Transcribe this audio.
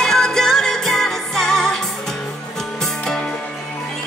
踊るからさ。